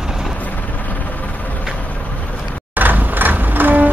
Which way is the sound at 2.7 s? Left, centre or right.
Right.